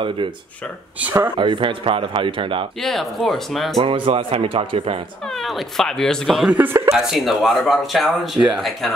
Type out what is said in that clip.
Other dudes? Sure. Sure. Are your parents proud of how you turned out? Yeah, of course, man. When was the last time you talked to your parents? Like 5 years ago. I've seen the water bottle challenge. Yeah. I kind of